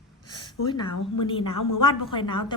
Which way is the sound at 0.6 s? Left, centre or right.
Left.